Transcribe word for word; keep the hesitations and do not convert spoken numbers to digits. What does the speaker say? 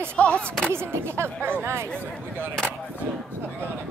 It's all squeezing together. Nice. We got it. We got it.